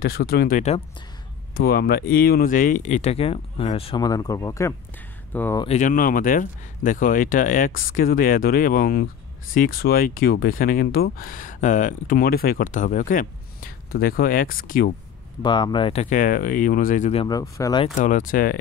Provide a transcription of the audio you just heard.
এটা সূত্র কিন্তু এটা। তো আমরা এই অনুযায়ী এটাকে সমাধান করব। ওকে, তো এই জন্য আমাদের দেখো এটা এক্সকে যদি এ ধরি এবং 6y cube, এখানে কিন্তু একটু মডিফাই করতে হবে। ওকে, তো দেখো এক্স কিউব বা আমরা এটাকে এই অনুযায়ী যদি আমরা ফেলাই তাহলে হচ্ছে।